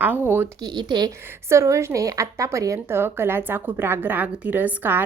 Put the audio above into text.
आहोत की इथे सरोजने आत्तापर्यंत कलाचा खूप रागराग, तिरस्कार.